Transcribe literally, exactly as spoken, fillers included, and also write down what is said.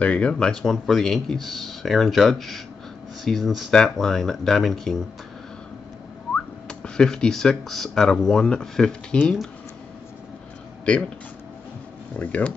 There you go. Nice one for the Yankees. Aaron Judge, season stat line, Diamond King. fifty-six out of one fifteen. David, there we go.